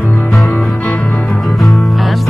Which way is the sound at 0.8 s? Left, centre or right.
Left.